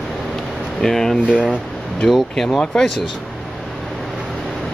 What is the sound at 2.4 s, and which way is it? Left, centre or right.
Speech, centre.